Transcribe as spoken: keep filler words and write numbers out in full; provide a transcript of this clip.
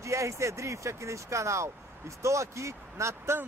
De R C Drift aqui neste canal. Estou aqui na